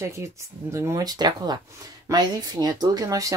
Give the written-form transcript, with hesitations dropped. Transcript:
Aqui, um monte de treco lá. Mas enfim, é tudo que nós temos.